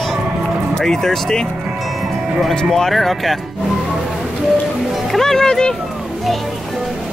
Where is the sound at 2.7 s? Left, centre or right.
Centre.